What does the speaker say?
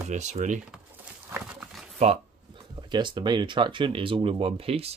This really. But I guess the main attraction is all in one piece.